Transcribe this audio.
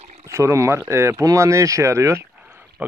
Sorun var. Bunlar ne işe yarıyor?